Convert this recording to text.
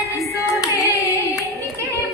सोहे।